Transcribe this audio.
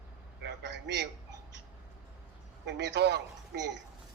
แล้วก็ให้มีเงินมีทองมี